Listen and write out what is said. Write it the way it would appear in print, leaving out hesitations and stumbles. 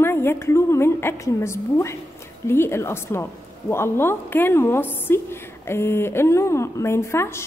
ياكلوا من أكل مذبوح للأصنام، والله كان موصي إنه ما ينفعش.